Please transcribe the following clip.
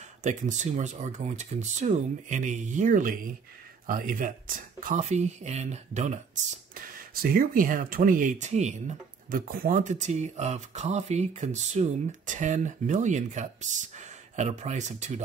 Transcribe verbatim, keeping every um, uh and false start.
that consumers are going to consume in a yearly uh, event, coffee and donuts. So here we have twenty eighteen, the quantity of coffee consumed ten million cups at a price of two dollars.